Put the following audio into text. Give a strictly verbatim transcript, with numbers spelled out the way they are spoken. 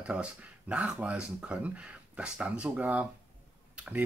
Nachweisen können, dass dann sogar neben